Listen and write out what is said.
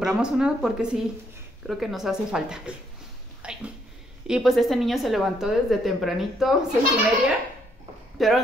Compramos una porque sí, creo que nos hace falta. Ay. Y pues este niño se levantó desde tempranito, 6:30, pero